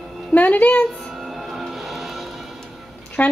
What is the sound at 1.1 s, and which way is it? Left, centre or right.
Music, centre.